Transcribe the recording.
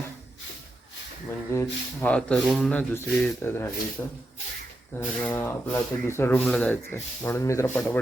म्हणजे हा आता रूम ना दुसरी येतात राहिली इथं, तर आपला आता दुसऱ्या रूमला जायचं आहे, म्हणून मी जरा पटापट.